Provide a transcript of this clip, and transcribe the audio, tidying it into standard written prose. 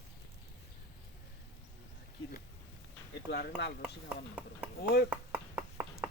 কি রে? একটু আর লাল রসি খাবার না তোর। ওই।